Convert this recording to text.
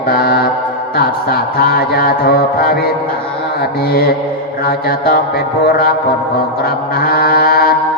บาป Tassa dāyādo bhavissāmi. เราจะต้องเป็นผู้รับผลของกรรมนั้น